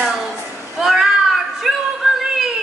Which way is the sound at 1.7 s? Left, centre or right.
Centre.